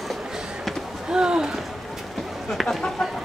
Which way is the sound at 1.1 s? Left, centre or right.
Centre.